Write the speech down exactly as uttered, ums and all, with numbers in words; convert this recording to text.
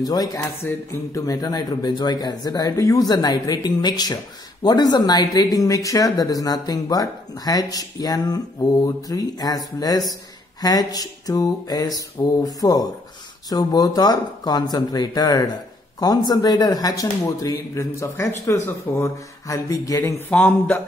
Benzoic acid into metanitrobenzoic acid, I have to use a nitrating mixture. What is a nitrating mixture? That is nothing but H N O three as well as H two S O four. So both are concentrated. Concentrated H N O three in presence of H two S O four, I'll be getting formed.